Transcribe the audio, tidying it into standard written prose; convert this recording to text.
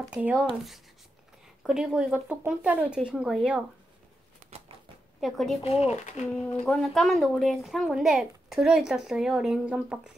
같아요. 그리고 이것도 공짜로 주신 거예요. 네, 그리고 이거는 까만 너구리에서 산 건데 들어있었어요. 랜덤 박스.